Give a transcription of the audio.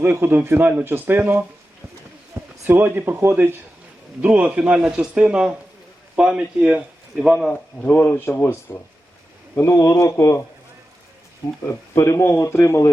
Виходом в фінальну частину. Сьогодні проходить друга фінальна частина пам'яті Івана Григоровича Вольського. Минулого року перемогу отримали.